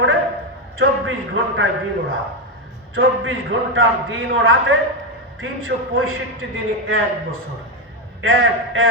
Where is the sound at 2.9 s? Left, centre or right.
Right.